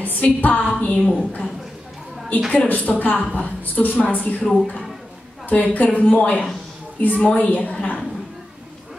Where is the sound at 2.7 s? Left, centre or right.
Left.